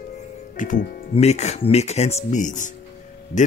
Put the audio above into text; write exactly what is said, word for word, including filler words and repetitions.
People make, make ends meet. They